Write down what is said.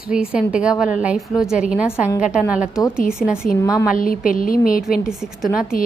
రీసెంట్గా వాళ్ళ లైఫ్లో జరిగిన సంఘటనలతో తీసిన సినిమా మళ్ళీ పెళ్లి మే 26న.